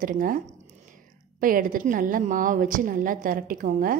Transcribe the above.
எடுத்துருங்க. இப்போ எடுத்துகிட்டு நல்லா மாவு வச்சு நல்லா திரட்டிக்கோங்க.